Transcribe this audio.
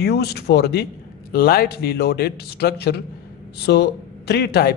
Used for the lightly loaded structure. So three types.